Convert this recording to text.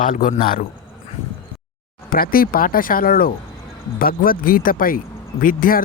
పాల్గొన్నారు. ప్రతి పాఠశాలలో భగవద్గీతపై విద్యార్థులు.